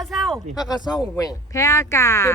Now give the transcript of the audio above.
เศร้า ถ้ากระเซ้าแหว่ แพ้อากาศ